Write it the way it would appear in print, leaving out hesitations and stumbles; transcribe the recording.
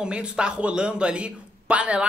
Momento está rolando ali panela.